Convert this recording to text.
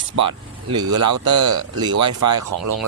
Spot หรือเราเตอร์หรือ Wi-Fi ของโรง